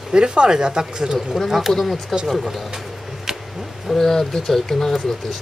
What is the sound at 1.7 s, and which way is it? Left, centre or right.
Speech, left.